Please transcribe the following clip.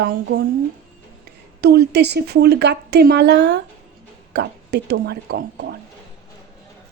অঙ্গন, তুলতে সে ফুল গাঁথতে মালা, কাঁপবে তোমার কঙ্কন।